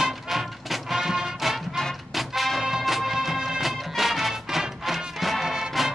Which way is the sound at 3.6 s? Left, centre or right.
Centre.